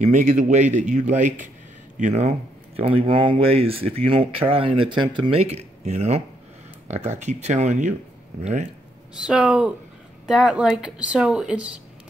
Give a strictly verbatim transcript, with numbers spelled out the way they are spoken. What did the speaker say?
You make it the way that you like, you know. The only wrong way is if you don't try and attempt to make it, you know? Like I keep telling you, right? So that like so it's.